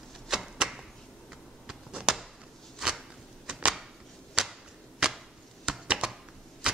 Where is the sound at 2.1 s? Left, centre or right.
Centre.